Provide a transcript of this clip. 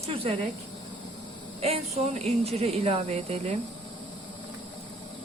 Süzerek en son inciri ilave edelim.